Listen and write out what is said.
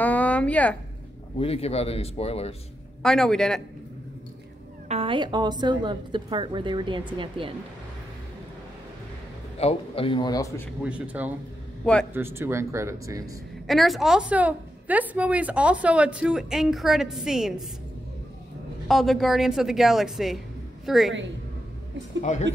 Yeah. We didn't give out any spoilers. I know we didn't. I also loved the part where they were dancing at the end. Oh, you know what else we should tell them? What? There's two end credit scenes. And there's also, this movie is also a two end credit scenes of the Guardians of the Galaxy 3. Oh, here.